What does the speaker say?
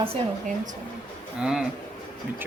હશે ટેન્શન. હા.